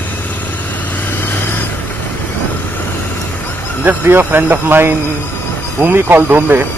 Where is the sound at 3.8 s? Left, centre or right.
Right.